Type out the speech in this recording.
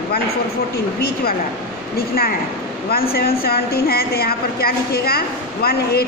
1 4 14 बीच वाला लिखना है। 1 7 17 है तो यहाँ पर क्या लिखेगा? 1 8।